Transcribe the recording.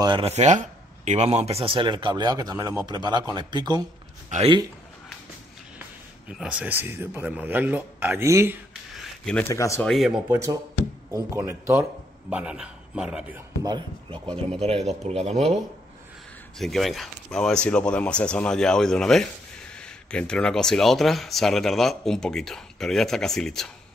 RCA y vamos a empezar a hacer el cableado, que también lo hemos preparado con Speakon. Ahí. No sé si podemos verlo. Allí. Y en este caso ahí hemos puesto un conector banana, más rápido, ¿vale? Los cuatro motores de 2 pulgadas nuevos. Así que venga, vamos a ver si lo podemos hacer sonar ya hoy de una vez. Que entre una cosa y la otra se ha retardado un poquito, pero ya está casi listo.